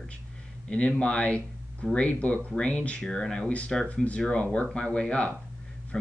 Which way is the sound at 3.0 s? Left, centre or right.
Centre.